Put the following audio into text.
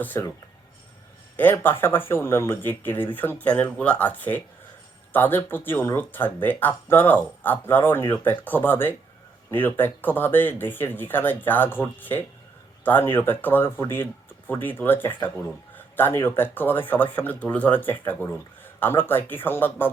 Salute. এর পাশাপাশি অন্যান্য যে টেলিভিশন চ্যানেলগুলো আছে তাদের প্রতি অনুরোধ থাকবে, আপনারাও নিরপেক্ষভাবে দেশের যেখানে যা ঘটছে তা নিরপেক্ষভাবে ফুটিয়ে ফুটিয়ে তোলার চেষ্টা করুন, তা নিরপেক্ষভাবে সবার সামনে তুলে ধরার চেষ্টা করুন। আমরা কয়েকটি সংবাদ মাধ্যম।